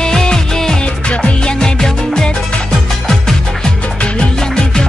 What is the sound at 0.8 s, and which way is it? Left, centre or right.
Music, left.